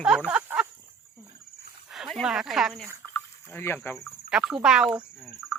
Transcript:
โดน มาคัก เลี้ยงกับ กับผู้เบา